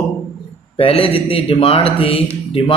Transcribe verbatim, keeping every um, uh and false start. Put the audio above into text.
पहले जितनी डिमांड थी, डिमांड।